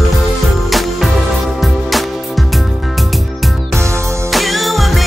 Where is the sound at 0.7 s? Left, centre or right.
Centre.